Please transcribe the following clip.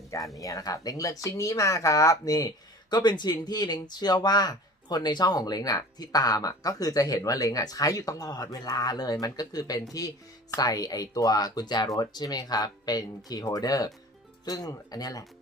กันเนี้ยนะครับเล้งเลือกชิ้นนี้มาครับนี่ก็เป็นชิ้นที่เล้งเชื่อว่าคนในช่องของเล้งอ่ะที่ตามอ่ะก็คือจะเห็นว่าเล้งอ่ะใช้อยู่ตลอดเวลาเลย มันก็คือเป็นที่ใส่ไอตัวกุญแจรถใช่ไหมครับ เป็น key holder ซึ่งอันเนี้ยแหละ